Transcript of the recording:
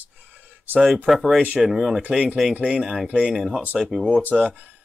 So preparation, we want to clean, clean, clean and clean in hot soapy water.